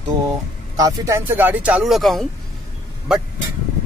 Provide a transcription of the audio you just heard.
तो काफ़ी टाइम से गाड़ी चालू रखा हूँ, बट।